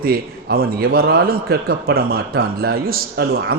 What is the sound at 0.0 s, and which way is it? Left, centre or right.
A man's voice, right.